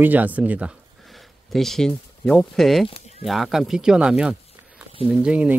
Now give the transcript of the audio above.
보이지 않습니다. 대신 옆에 약간 비껴나면 눈쟁이.